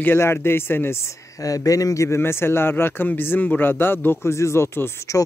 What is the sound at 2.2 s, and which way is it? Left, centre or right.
Speech, left.